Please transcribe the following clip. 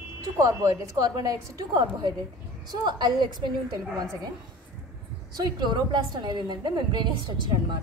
To carbohydrates, carbon dioxide to carbohydrate. So I will explain you in Telugu once again. So ఈ chloroplast అనేది ఏంటంటే membranous structure అనమాట.